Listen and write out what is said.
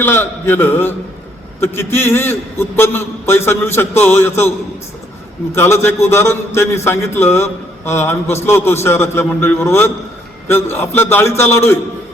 गेलं तर कितीही उत्पन्न पैसा मिळू शकतो याचं कालच एक उदाहरण त्यांनी सांगितलं. आम्ही बसलो होतो शहरातल्या मंडळीबरोबर, तर आपल्या डाळीचा लाडू आहे.